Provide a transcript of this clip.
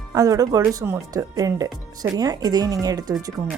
அதோட கொலுசு முத்து 2, சரியா? இதையும் நீங்கள் எடுத்து வச்சுக்கோங்க.